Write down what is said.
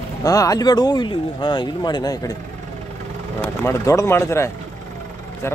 ಹಾಂ, ಅಲ್ಲಿ ಬೇಡ, ಇಲ್ಲಿ. ಹಾಂ, ಇಲ್ಲಿ ಮಾಡಿನ ಈ ಕಡೆ. ಹಾಂ, ಮಾಡಿ ದೊಡ್ಡದು ಮಾಡಿದ್ರೆ. ಜರ.